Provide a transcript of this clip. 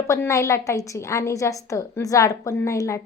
पण नाही लाटायची आणि जास्त जाड पण नाही लाटायची.